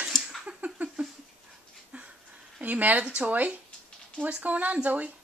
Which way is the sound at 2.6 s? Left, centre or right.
Right.